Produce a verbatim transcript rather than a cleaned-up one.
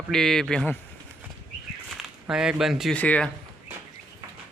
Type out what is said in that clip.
આપણી ભેહું અહીંયા બાંધ્યું છે.